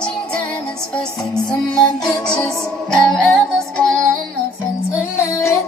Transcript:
Diamonds for six of my bitches. I'd rather spoil all my friends with my.